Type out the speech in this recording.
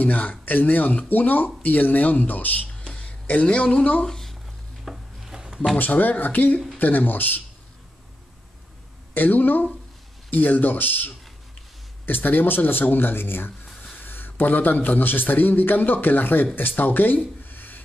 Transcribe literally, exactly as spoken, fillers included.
El neón uno y el neón dos. El neón uno, vamos a ver, aquí tenemos el uno y el dos. Estaríamos en la segunda línea. Por lo tanto, nos estaría indicando que la red está ok.